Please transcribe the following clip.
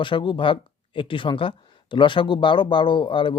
লসাগু ভাগ একটি সংখ্যা। তো লসাগু 12, 12 আর এবং